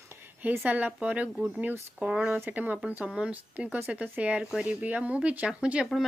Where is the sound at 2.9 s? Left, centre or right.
Right.